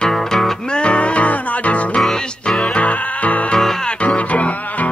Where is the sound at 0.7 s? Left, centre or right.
Left.